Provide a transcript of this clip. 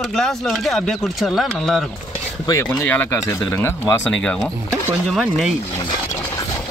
ஒரு கிளாஸில் வந்து அப்படியே குடிச்சிடலாம், நல்லாயிருக்கும். இப்போ கொஞ்சம் ஏலக்காய் சேர்த்துக்கிடுங்க வாசனைக்காகவும். கொஞ்சமாக நெய்.